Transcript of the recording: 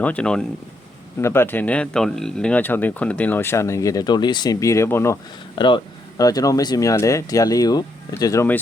နော်ကျွန်တော်နှစ်ပတ်ထဲနဲ့တော့5 6သိန်း9သိန်းလောက်ရှာနိုင်ခဲ့တယ်တော်လေးအဆင်ပြေတယ်ပေါ့နော်အဲ့တော့ကျွန်တော်မိတ်ဆွေများလည်းဒီဟာလေးကိုကျွန်တော်မိတ်